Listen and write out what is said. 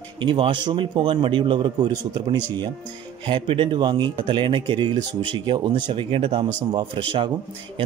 ഇനി വാഷ്റൂമിൽ പോകാൻ മടിയുള്ളവർക്ക് ഒരു സൂത്രപ്പണി ചെയ്യാം. ഹാപ്പിഡെന്റ് വാങ്ങി തലയണയ്ക്കരികിൽ സൂക്ഷിക്കുക. ഒന്ന് ശവിക്കേണ്ട താമസം വാ ഫ്രഷാകും.